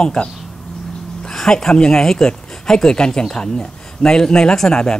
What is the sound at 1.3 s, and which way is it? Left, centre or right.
Speech, centre.